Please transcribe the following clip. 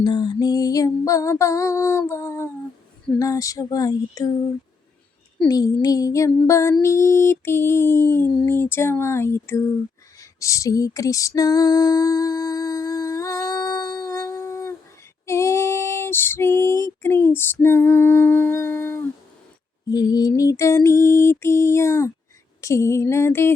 ನಾನೇ ಎಂಬ ಭಾವ ನಾಶವಾಯಿತು, ನೀನೇ ಎಂಬ ನೀತಿ ನಿಜವಾಯಿತು. ಶ್ರೀಕೃಷ್ಣ, ಏ ಶ್ರೀಕೃಷ್ಣ, ಏನಿದ ನೀತಿಯ ಕೇಳದೆ.